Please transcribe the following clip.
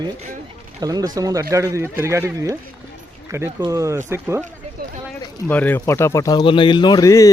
ಕಲ್ಲಂಗಡಿ ಸಂಬಂಧ ಅಡ್ಡಾಡಿದ್ವಿ, ತಿರುಗಾಡಿದ್ವಿ, ಕಡೆಗೂ ಸಿಕ್ಕು. ಬರ್ರಿ, ಪಟ ಪಟ ಹೋಗೋಣ. ಇಲ್ಲಿ ನೋಡ್ರಿ.